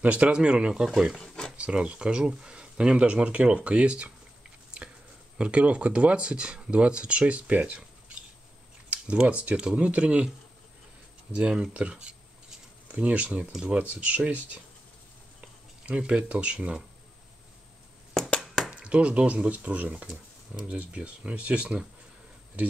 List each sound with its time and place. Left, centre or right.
0.0 s speech: right
0.8 s speech: centre
1.2 s speech: centre
1.6 s speech: right
5.4 s speech: right
11.3 s speech: centre
15.8 s speech: right
18.7 s speech: right